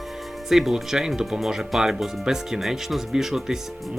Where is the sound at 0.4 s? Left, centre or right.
Centre.